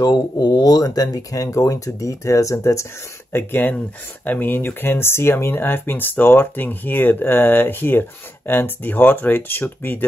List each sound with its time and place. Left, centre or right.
0.0 s speech: left
3.3 s speech: left